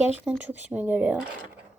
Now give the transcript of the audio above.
Gerçekten çok işime görüyor.